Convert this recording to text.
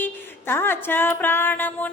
తాచ ప్రాణము.